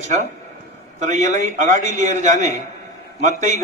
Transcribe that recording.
छ, तर यसलाई अगाडि लिएर जाने मात्रै।